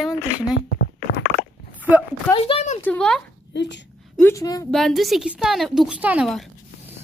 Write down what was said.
Diamond taşı ne? Kaç diamond'ın var? 3. 3 mü? Bende 8 tane, 9 tane var.